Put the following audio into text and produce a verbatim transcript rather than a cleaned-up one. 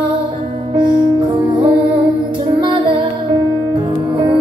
Come home to mother, come home.